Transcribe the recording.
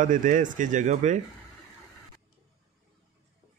देते हैं इसके जगह पे।